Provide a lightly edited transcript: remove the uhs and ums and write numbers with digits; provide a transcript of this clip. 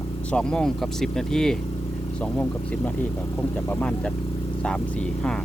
2 โมงกับ 10 นาที 2 โมงกับ 10 นาทีก็คงจะประมาณจาก3 4 5